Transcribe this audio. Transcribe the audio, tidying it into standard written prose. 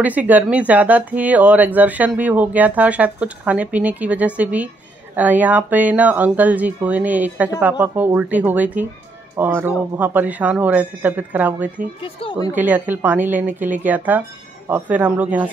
थोड़ी सी गर्मी ज़्यादा थी और एग्जर्शन भी हो गया था, शायद कुछ खाने पीने की वजह से भी। यहाँ पे ना अंकल जी को, यानी एकता के पापा को उल्टी हो गई थी और वो वहाँ परेशान हो रहे थे, तबीयत ख़राब हो गई थी, तो उनके लिए अखिल पानी लेने के लिए गया था। और फिर हम लोग यहाँ।